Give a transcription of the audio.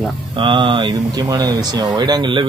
இது முக்கியமான விஷயம். வைட் ஆங்கிளில்.